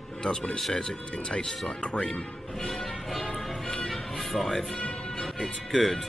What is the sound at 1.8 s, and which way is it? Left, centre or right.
Speech, left.